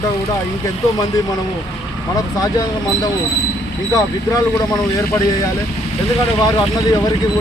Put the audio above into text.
కూడా ఇంకెంతో మంది మనకు సాధ్యమైన మందము ఇంకా విగ్రహాలు కూడా మనం ఏర్పాటు చేయాలి. ఎందుకంటే వారు అన్నది ఎవరికి.